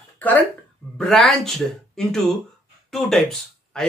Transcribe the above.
Current branched into two types.